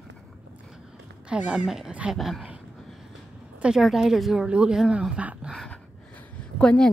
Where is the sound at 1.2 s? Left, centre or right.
Centre.